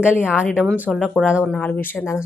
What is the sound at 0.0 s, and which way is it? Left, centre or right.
Speech, right.